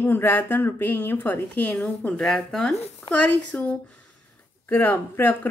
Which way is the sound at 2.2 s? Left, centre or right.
Centre.